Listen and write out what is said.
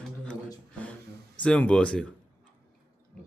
정도는 적당하죠. 쌤은 뭐 하세요?